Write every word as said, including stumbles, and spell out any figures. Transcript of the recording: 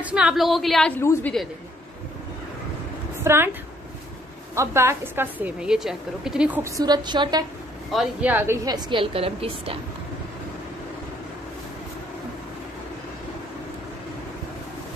में आप लोगों के लिए आज लूज भी दे देंगे। फ्रंट और बैक इसका सेम है, ये चेक करो कितनी खूबसूरत शर्ट है। और ये आ गई है इसकी अलकरम की स्टैम्प।